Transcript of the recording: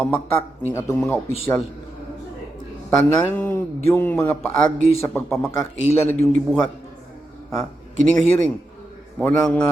Pamakak ning atong mga opisyal. Tanan yung mga paagi sa pagpamakak ila na yung gibuhat. Ha? Kini nga hearing mo nang.